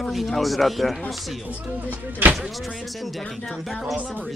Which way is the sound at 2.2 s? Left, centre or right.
Right.